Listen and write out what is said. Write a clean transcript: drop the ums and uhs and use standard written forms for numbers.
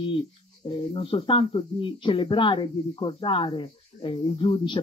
Non soltanto di celebrare e di ricordare il giudice.